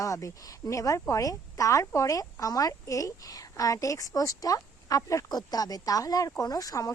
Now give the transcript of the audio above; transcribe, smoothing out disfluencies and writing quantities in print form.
হবে। নেবার পরে তারপরে আমার এই টেক্সট পোস্টটা আপলোড করতে হবে, তাহলে আর কোনো সমস্যা।